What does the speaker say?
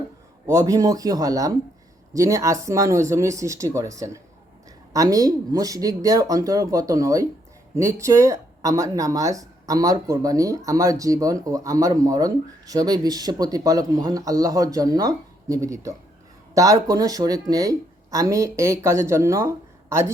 অভিমুখী হলাম, যিনি আসমান ও জমিন সৃষ্টি করেছেন। আমি মুশরিকদের অন্তর্গত নই। নিশ্চয়ই আমার নামাজ, আমার কোরবানি, আমার জীবন ও আমার মরণ সবই বিশ্ব প্রতিপালক মহান আল্লাহর জন্য নিবেদিত। তার কোনো শরিক নেই। আমি এই কাজের জন্য।